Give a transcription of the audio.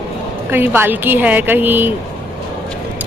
कहीं वालकी है, कहीं।